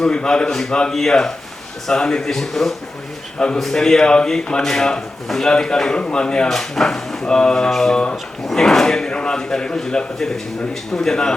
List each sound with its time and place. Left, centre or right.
0.0 s speech: centre
3.3 s a man's voice: centre